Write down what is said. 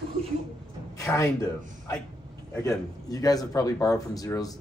Kind of. Again, you guys have probably borrowed from Zero's.